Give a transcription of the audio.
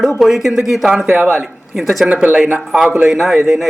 పొయ్యి కిందకి తాను తేవాలి. ఇంత చిన్న పిల్లైనా ఆకులైనా ఏదైనా.